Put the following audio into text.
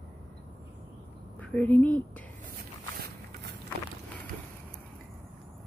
Pretty neat.